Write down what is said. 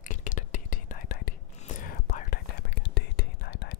Can get a DT990. Beyerdynamic DT990.